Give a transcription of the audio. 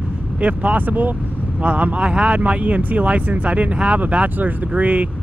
if possible. I had my EMT license. I didn't have a bachelor's degree.